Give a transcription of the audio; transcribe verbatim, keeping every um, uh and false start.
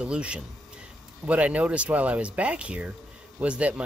Solution. What I noticed while I was back here was that my